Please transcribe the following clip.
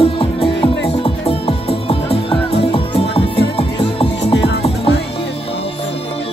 (no speech)